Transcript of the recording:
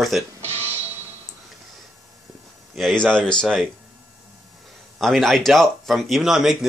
Worth it. Yeah, he's out of your sight. I mean, I doubt, from even though I make